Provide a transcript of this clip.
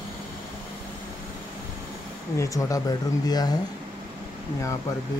ये छोटा बेडरूम दिया है, यहाँ पर भी।